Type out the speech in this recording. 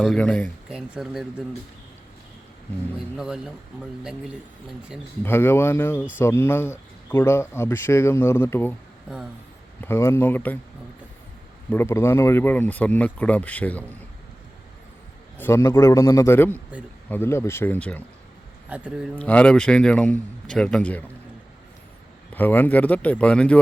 നൽകണേ. ക്യാൻസറിന്റെ ഒരു ഇതുണ്ട്. വരുന്ന കൊല്ലം നമ്മളുണ്ടെങ്കിൽ മനുഷ്യൻ. ഭഗവാന് സ്വർണ്ണക്കുട അഭിഷേകം നേർന്നിട്ട് പോ. ഭഗവാൻ നോക്കട്ടെ. നോക്കട്ടെ. ഇവിടെ പ്രധാന വഴിപാടാണ് സ്വർണ്ണക്കുട അഭിഷേകം. സ്വർണ്ണക്കുട ഇവിടെ തന്നെ തരും. തരും. അതിൽ അഭിഷേകം ചെയ്യണം. അത്ര വരും. ആരഭിഷേകം ചെയ്യണം? ചേട്ടൻ ചെയ്യണം. ഭഗവാൻ കരുതട്ടെ. 15.